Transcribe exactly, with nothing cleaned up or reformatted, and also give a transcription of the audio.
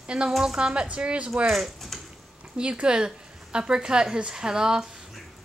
in the Mortal Kombat series where you could uppercut his head off.